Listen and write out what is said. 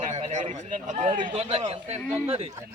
ఎంత ఉంది అది?